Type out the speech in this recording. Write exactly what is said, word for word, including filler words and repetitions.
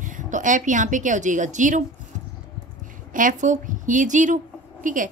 तो एफ यहाँ पे क्या हो जाएगा? Zero, F of ये जीरो, ठीक है।